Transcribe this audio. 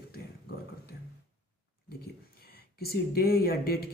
देखते हैं, गौर करते हैं। देखिए, किसी डे या डेट।